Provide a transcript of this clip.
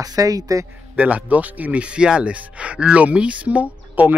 Aceite de las dos iniciales. Lo mismo con